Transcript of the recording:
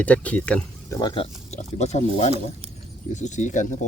จะขีดกัน แต่ว่าก็อาจสิบ่ซ้ำหมู่บ้านหรอกวะ อยู่สูสีกันครับผม